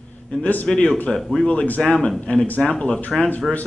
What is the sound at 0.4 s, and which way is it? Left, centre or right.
A man's voice, left.